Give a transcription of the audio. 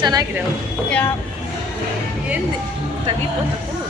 ಚೆನ್ನಾಗಿದೆ. ಏನು ತೆಗಿಬೋ ತಗೊಂಡು.